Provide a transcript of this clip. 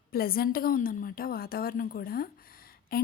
ప్లెజెంట్గా ఉందన్నమాట వాతావరణం కూడా. అండ్.